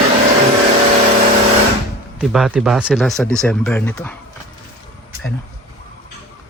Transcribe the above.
Tiba-tiba sila sa December nito. Ano?